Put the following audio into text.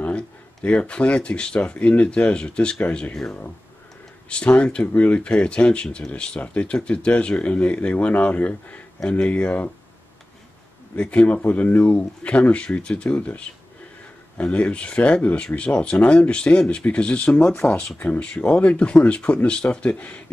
Right? They are planting stuff in the desert. This guy's a hero. It's time to really pay attention to this stuff. They took the desert and they went out here and they came up with a new chemistry to do this. And it was fabulous results. And I understand this because it's a mud fossil chemistry. All they're doing is putting the stuff that